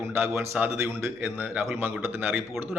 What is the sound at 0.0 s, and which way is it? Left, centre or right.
A man's voice, right.